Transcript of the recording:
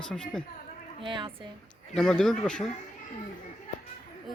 সাথে? হ্যাঁ, আছে। নাম্বার দেবেন একটু কষ্ট করে?